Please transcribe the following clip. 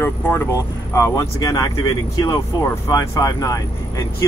Portable, once again activating Kilo 4559 and Kilo.